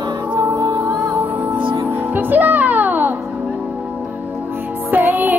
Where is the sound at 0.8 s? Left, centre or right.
Right.